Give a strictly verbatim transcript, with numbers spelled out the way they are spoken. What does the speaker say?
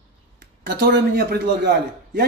Которые мне предлагали. Я